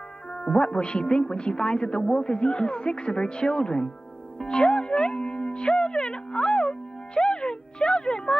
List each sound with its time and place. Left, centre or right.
0.3 s a woman's voice: left